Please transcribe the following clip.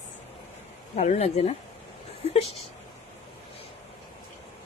ভালো লাগছে না?